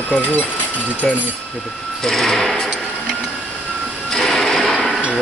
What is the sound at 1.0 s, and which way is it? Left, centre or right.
Speech, centre.